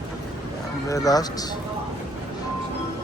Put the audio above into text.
আমরা লাস্ট।